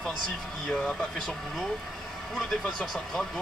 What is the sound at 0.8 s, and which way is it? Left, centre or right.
Speech, centre.